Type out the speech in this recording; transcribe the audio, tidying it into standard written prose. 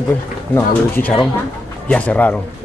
No, el chicharrón. Ya cerraron.